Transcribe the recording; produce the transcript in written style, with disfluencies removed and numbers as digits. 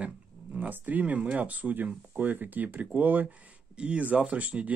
На стриме мы обсудим кое-какие приколы и завтрашний день.